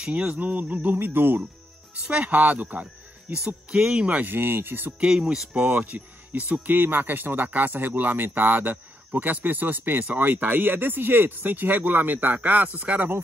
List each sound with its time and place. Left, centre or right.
0.2 s speech: right
0.9 s speech: right
2.0 s speech: right
3.3 s speech: centre
4.2 s speech: right
5.0 s speech: centre
5.7 s speech: right